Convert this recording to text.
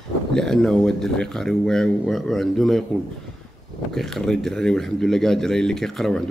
لأنه هو الدري قاري وعنده ما يقول وكيقري الدراري، والحمد لله كاع الدراري اللي كيقراو عنده.